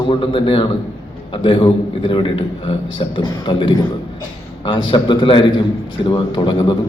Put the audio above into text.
കൊണ്ടും തന്നെയാണ് അദ്ദേഹവും ഇതിനു വേണ്ടിയിട്ട് ആ ശബ്ദം തന്നിരിക്കുന്നത്. ആ ശബ്ദത്തിലായിരിക്കും സിനിമ തുടങ്ങുന്നതും.